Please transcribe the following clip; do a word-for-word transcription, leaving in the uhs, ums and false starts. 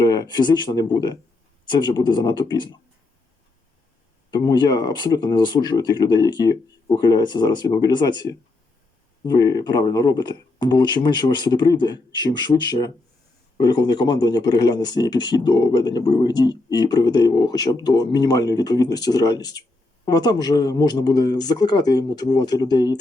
Фізично не буде, це вже буде занадто пізно. Тому я абсолютно не засуджую тих людей, які ухиляються зараз від мобілізації. Ви правильно робите. Бо чим менше вас сюди прийде, чим швидше Верховне командування перегляне свій підхід до ведення бойових дій і приведе його хоча б до мінімальної відповідності з реальністю. А там вже можна буде закликати і мотивувати людей.